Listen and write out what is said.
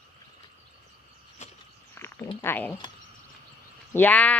ไก่ ยา